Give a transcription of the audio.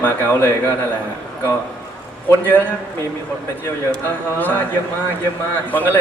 มาเก๊าเลยก็นั่นแหละก็ คนเยอะครับมีคนไปเที่ยวเยอะ อ่าฮะ ใช่ เยี่ยมมากเยี่ยมมาก มันก็เลย